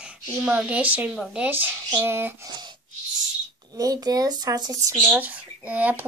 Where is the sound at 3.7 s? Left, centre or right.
Right.